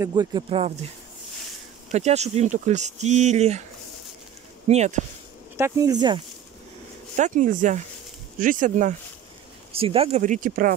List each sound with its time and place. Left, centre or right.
0.0 s speech: centre
1.9 s speech: right
4.6 s speech: right
5.6 s speech: centre
7.2 s speech: right